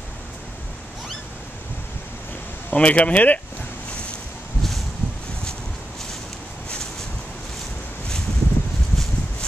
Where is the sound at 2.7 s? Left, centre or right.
Left.